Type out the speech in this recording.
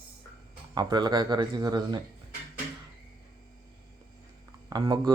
आपल्याला काय करायची गरज नाही. आणि मग.